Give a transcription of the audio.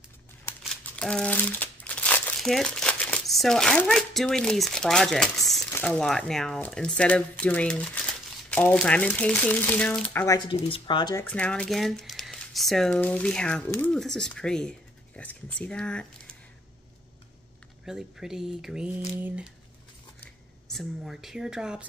kit. So I like doing these projects a lot now instead of doing all diamond paintings, you know. I like to do these projects now and again. So we have, ooh, this is pretty. You guys can see that. Really pretty green. Some more teardrops.